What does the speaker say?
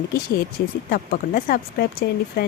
Share చేసి తప్పకుండా subscribe చేయండి ఫ్రెండ్స్.